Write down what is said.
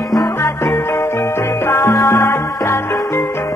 Hati berparutan.